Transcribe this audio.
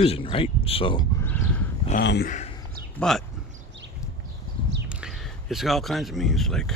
Using, right? So, but it's got all kinds of meanings, like.